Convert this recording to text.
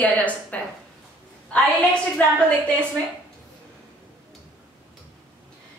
जा सकता है। आइए नेक्स्ट एग्जांपल देखते हैं इसमें।